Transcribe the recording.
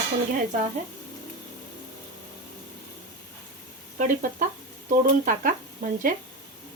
टाकून घ्यायचा आहे. कढीपत्ता तोडून टाका म्हणजे.